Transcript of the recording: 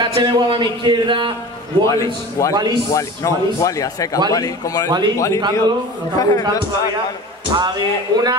H a mi izquierda, Wallis, Wally, no, Wally, a seca, Wally, como el Wally, buscándolo, lo estamos buscando todavía. A de una.